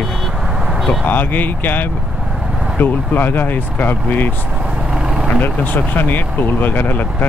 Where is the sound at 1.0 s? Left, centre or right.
Left.